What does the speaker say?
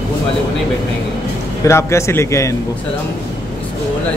Phone वाले को नहीं बैठाएंगे। फिर आप कैसे लेके आए इनको? सर हम इसको ओला।